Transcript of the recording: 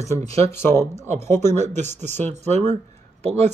In the chip, so I'm hoping that this is the same flavor, but let's